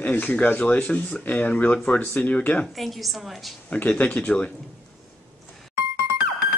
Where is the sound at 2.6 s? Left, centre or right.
Centre.